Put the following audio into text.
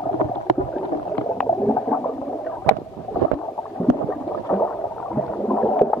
(no speech)